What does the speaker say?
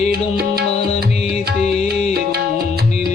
தேடும் மனமே தேரும்.